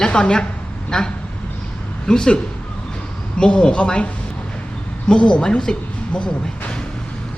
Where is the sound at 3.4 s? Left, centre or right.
Left.